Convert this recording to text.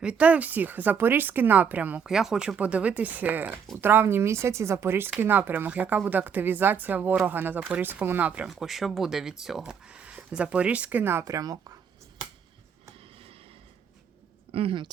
Вітаю всіх! Запорізький напрямок. Я хочу подивитись у травні місяці Запорізький напрямок. Яка буде активізація ворога на Запорізькому напрямку? Що буде від цього? Запорізький напрямок. Угу.